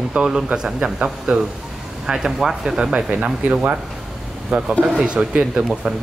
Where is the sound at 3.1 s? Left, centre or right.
Right.